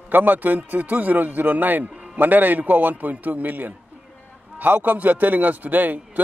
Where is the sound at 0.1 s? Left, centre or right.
Right.